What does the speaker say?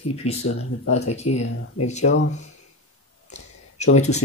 Qu'il puisse ne pas attaquer Melchior. Je remets tout.